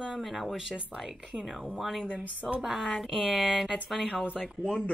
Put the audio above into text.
Them, and I was just like, you know, wanting them so bad. And it's funny how I was like, one